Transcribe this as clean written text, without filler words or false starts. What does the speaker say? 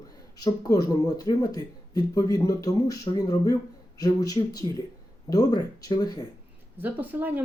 Щоб кожному отримати відповідно тому, що він робив, живучи в тілі, добре чи лихе. За посиланням.